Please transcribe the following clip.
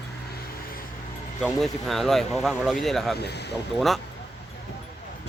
20,500 พอฟังของเราอยู่ได้แล้วครับเนี่ยสองตัวเนาะ